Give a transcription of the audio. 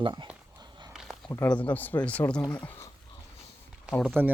അല്ല, കൊട്ടാരത്തിന്റെ സ്പേസ് കൊടുത്താണ് അവിടെ തന്നെ.